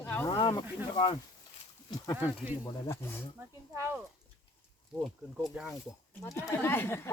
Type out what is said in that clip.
มากินซะก่อน กินบ่ได้แล้ว มากินข้าว โอ้ ขึ้นโคกย่างตัว มาไปได้